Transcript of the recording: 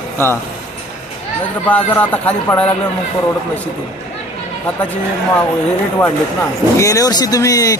नाहीतर बाजार आता खाली पडायला लागले, मग परवडत नाही शेती. खताचे हे रेट वाढलेत ना. गेल्या वर्षी तुम्ही.